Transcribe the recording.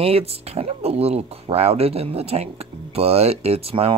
It's kind of a little crowded in the tank, but it's my